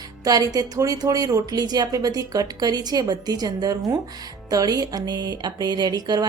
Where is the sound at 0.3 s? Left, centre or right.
Right.